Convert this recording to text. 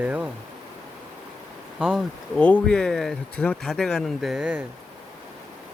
아, 오후에 저녁 다 돼가는데.